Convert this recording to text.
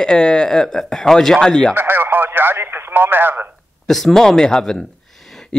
Hacî Elî ye. Mihê û Hacî Elî pismamê hev in. Pismamê hev in.